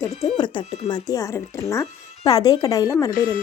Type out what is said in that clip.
எடுத்து ஒரு தட்டுக்கு மாற்றி ஆற விட்டுடலாம். இப்போ அதே கடாயில் மறுபடியும் 2